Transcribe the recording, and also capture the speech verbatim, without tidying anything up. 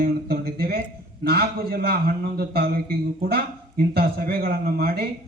ತಗೊಂಡಿದ್ದೇವೆ. ನಾಲ್ಕು ಜಿಲ್ಲಾ ಹನ್ನೊಂದು ತಾಲೂಕಿಗೂ ಕೂಡ ಇಂಥ ಸಭೆಗಳನ್ನು ಮಾಡಿ.